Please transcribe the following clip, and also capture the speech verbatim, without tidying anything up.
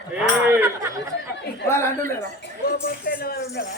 వాళ్ళు అంటలేరా?